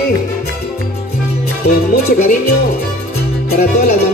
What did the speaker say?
Con mucho cariño para todas las mamás.